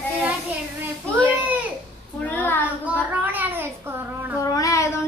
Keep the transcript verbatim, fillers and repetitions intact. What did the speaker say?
Full കൊറോണയാണ് guys, corona. Corona ആയതുകൊണ്ട്.